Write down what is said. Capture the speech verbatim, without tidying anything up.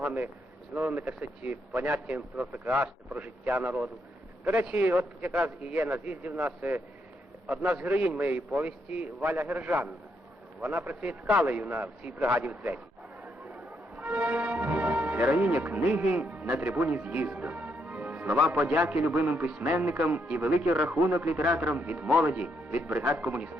З новими, так сказати, поняттями про прекрасне, про життя народу. До речі, от тут якраз і є на з'їзді в нас е, одна з героїнь моєї повісті Валя Гержанна. Вона працює ткалею на в цій бригаді в третій. Героїня книги на трибуні з'їзду. Слова подяки любимим письменникам і великий рахунок літераторам від молоді, від бригад комуністичних.